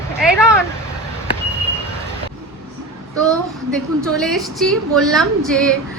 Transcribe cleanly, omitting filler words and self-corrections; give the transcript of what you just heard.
এই রন, তো দেখুন চলে এসেছি। বললাম যে